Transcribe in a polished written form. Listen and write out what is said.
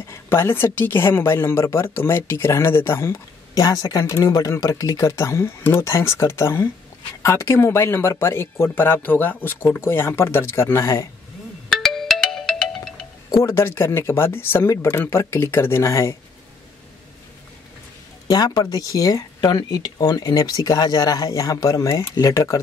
पहले से टिक है मोबाइल नंबर पर, तो मैं टिक रहने देता हूँ। यहाँ से कंटिन्यू बटन पर क्लिक करता हूँ, नो thanks करता हूँ। आपके मोबाइल नंबर पर एक कोड प्राप्त होगा, उस कोड को यहाँ पर दर्ज करना है। कोड दर्ज करने के बाद सबमिट बटन पर क्लिक कर देना है। यहाँ पर देखिए turn it on NFC कहा जा रहा है। यहाँ पर मैं लेटर कर।